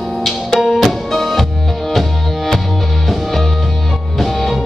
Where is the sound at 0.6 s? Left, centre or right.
Centre.